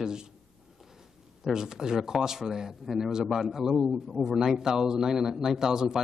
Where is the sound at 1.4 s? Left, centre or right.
Centre.